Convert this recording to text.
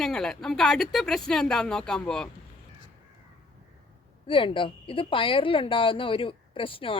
നമുക്ക് അടുത്ത പ്രശ്നം എന്താണെന്ന് നോക്കാൻ പോവാം. ഇത് കണ്ടോ, ഇത് പയറിലുണ്ടാകുന്ന ഒരു പ്രശ്നമാണ്.